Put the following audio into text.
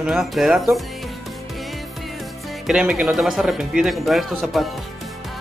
Nuevas Predator. Créeme que no te vas a arrepentir de comprar estos zapatos.